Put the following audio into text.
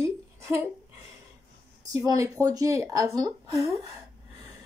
Qui vend les produits Avon.